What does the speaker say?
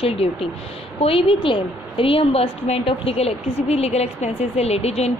Duty. कोई भी claim reimbursement of legal, किसी भी लीगल एक्सपेंसेस से रिलेटेड जो।